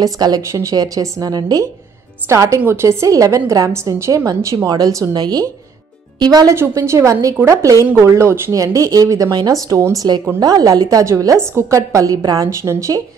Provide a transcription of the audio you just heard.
Collection share చేస్తున్నానండి. Starting వచ్చేసి 11 grams నుంచే మంచి మోడల్స్ ఉన్నాయి. ఇవాళ చూపించేవన్నీ కూడా ప్లెయిన్ గోల్డ్లో వచ్చినాయండి, ఏ విధమైన స్టోన్స్ లేకుండా. లలితా జ్యువెలర్స్ కూకట్పల్లి బ్రాంచ్ నుంచి.